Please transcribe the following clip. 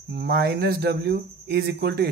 Minus W is equal to.